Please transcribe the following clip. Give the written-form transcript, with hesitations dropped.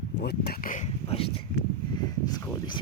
От так, бачите, сходиться.